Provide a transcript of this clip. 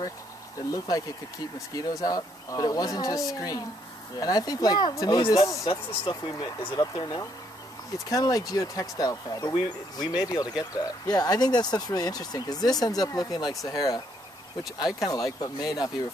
That looked like it could keep mosquitoes out, but it wasn't just screen. Yeah. And I think, like, to me, this... That's the stuff we made. Is it up there now? It's kind of like geotextile fabric. But we may be able to get that. Yeah, I think that stuff's really interesting, because this ends up looking like Sahara, which I kind of like, but may not be.